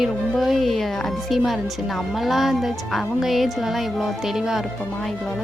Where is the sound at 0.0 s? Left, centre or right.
Centre.